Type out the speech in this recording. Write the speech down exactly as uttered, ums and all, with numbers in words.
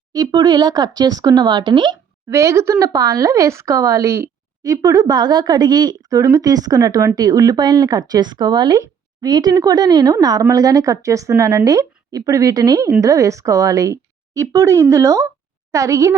ఇప్పుడు ఇలా కట్ చేసుకున్న వాటిని వేగుతున్న పాన్లో వేసుకోవాలి. ఇప్పుడు బాగా కడిగి తొడిమి తీసుకున్నటువంటి ఉల్లిపాయలని కట్ చేసుకోవాలి. వీటిని కూడా నేను నార్మల్గానే కట్ చేస్తున్నానండి. ఇప్పుడు వీటిని ఇందులో వేసుకోవాలి. ఇప్పుడు ఇందులో తరిగిన